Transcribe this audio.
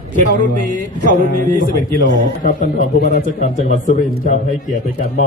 เข้ารุ่นนี้ เข้ารุ่นนี้ 21 กิโล ครับท่านรองผู้ว่าราชการจังหวัดสุรินทร์ครับให้เกียรติในการมอบ